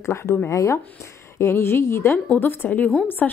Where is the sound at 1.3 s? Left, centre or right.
Left.